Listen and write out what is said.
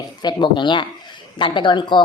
Facebook อย่างเงี้ย ดันไปโดนโกง